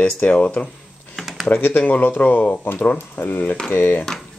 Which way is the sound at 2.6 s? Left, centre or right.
Left.